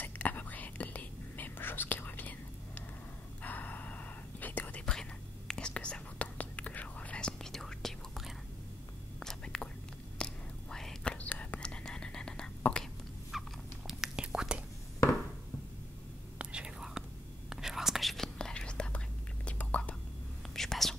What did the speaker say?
C'est à peu près les mêmes choses qui reviennent. Une vidéo des prénoms. Est-ce que ça vous tente que je refasse une vidéo où je dis vos prénoms? Ça peut être cool. Ouais, close-up, nanana, nanana. Ok. Écoutez. Je vais voir. Je vais voir ce que je filme là juste après. Je me dis pourquoi pas. Je suis pas sûre.